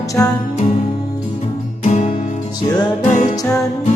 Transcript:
ฉัน เชื่อในฉัน